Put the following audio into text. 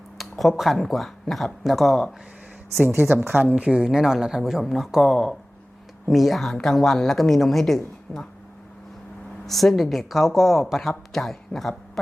ครบครันกว่านะครับ แล้วก็ สิ่งที่สำคัญคือแน่นอนละท่านผู้ชมเนาะก็ มีอาหารกลางวันแล้วก็มีนมให้ดื่มเนาะ ซึ่งเด็กๆเขาก็ประทับใจนะครับ